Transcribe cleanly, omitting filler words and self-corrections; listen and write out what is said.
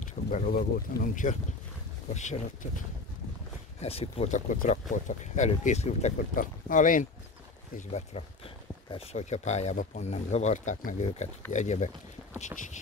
Csak belovagoltam, Nomcsa kossarattot. Eszük volt, akkor trappoltak. Előkészültek ott a alén, és betrapp. Persze, hogyha pályába pont nem zavarták meg őket, vagy egyebek.